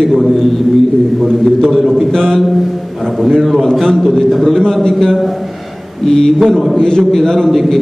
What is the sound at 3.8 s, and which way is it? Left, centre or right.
Speech, centre.